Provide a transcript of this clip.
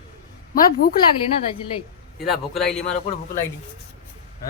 मला भूक लागली ना दाजी लई. तिला भूक लागली, मला कुठं भूक लागली?